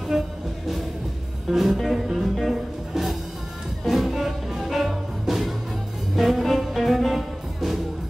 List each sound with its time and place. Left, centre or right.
0.1 s music: centre
1.5 s music: centre
2.1 s music: centre